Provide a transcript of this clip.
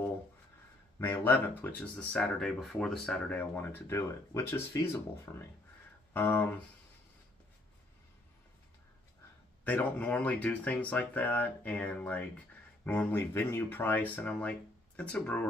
May 11th, which is the Saturday before the Saturday I wanted to do it, which is feasible for me. They don't normally do things like that, and like normally venue price, and I'm like, it's a brewery.